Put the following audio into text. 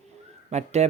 മറ്റേ.